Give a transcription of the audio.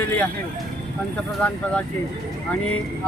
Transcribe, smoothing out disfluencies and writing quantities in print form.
आहे पंतप्रधान पदाची आणि.